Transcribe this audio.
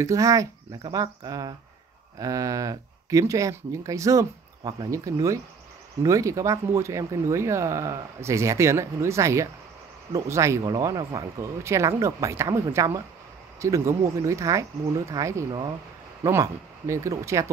Việc thứ hai là các bác kiếm cho em những cái rơm hoặc là những cái nưới. Nưới thì các bác mua cho em cái nưới rẻ rẻ tiền đấy, cái nưới dày á, độ dày của nó là khoảng cỡ che nắng được 70-80% á, chứ đừng có mua cái nưới Thái. Mua nưới Thái thì nó mỏng nên cái độ che.